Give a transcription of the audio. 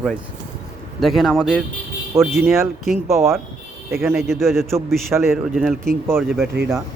Price. দেখেন আমাদের original king পাওয়ার, এখানে যে 2024 সালের অরিজিনাল কিং পাওয়ার যে ব্যাটারিটা।